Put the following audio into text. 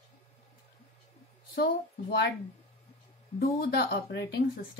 So what do the operating system